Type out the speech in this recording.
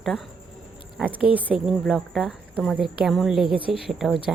আজকে এই সেকেন্ড ব্লগটা তোমাদের কেমন লেগেছে সেটাও জানি।